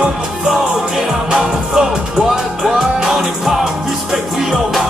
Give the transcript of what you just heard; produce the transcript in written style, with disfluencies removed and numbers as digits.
On the floor, yeah, I'm on the floor. What? Money, power, respect, we are one.